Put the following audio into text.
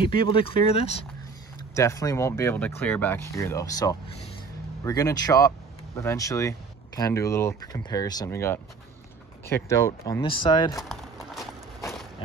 Be able to clear this. Definitely won't be able to clear back here though. So we're gonna chop eventually. Can do a little comparison. We got kicked out on this side.